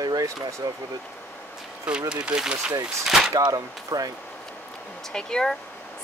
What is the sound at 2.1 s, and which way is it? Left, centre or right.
Speech, centre.